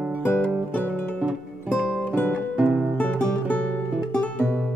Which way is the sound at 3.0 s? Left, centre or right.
Left.